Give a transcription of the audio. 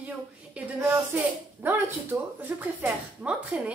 Et de me lancer dans le tuto, je préfère m'entraîner.